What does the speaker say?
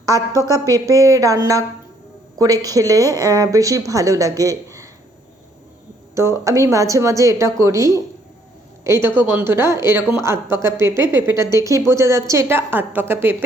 আধপাকা পেঁপে রান্না করে খেলে বেশি ভালো লাগে। তো আমি মাঝে মাঝে এটা করি। এই দেখো বন্ধুরা, এরকম আধপাকা পেঁপে, পেঁপেটা দেখেই বোঝা যাচ্ছে এটা আধপাকা পেঁপে।